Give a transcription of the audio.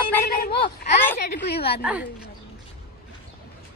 पहले वो। अरे कोई बात नहीं।